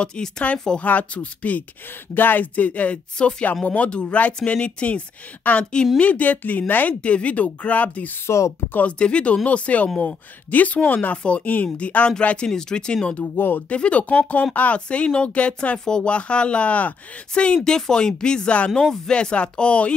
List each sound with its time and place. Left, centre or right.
0.0 s speech: centre
8.3 s speech: left
8.9 s speech: centre
13.1 s speech: left
13.7 s speech: left